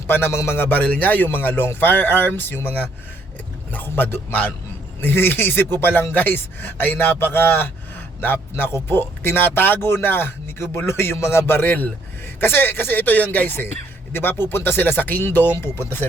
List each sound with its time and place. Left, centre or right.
0.1 s a man's voice: left